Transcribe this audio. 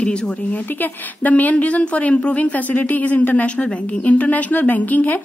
हो रही हैं, ठीक है। The main reason for improving facility is international banking. International banking है।